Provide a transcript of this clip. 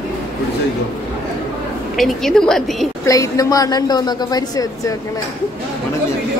എനിക്കിത് മതി. പ്ലേറ്റിന് മണുണ്ടോന്നൊക്കെ പരിശോധിച്ച് നോക്കണേ.